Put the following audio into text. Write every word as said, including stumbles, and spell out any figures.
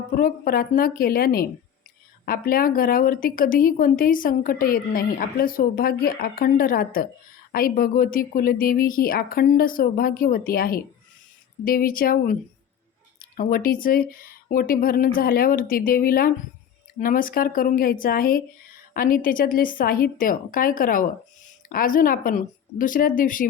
पूर्वक प्रार्थना केल्याने आपल्या घरावरती कधीही कोणतेही संकट येत नाही. आपलं सौभाग्य अखंड राहतं. आई भगवती कुलदेवी ही अखंड सौभाग्यवती आहे. देवीच्या वटीचे वटी भरणं झाल्यावरती देवीला नमस्कार करून घ्यायचा आहे आणि त्याच्यातले साहित्य काय करावं, अजून आपण दुसऱ्या दिवशी.